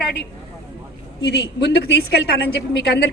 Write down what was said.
ఇది ముందుకు తీసుకెళ్తానని చెప్పి మీకు అందరికీ.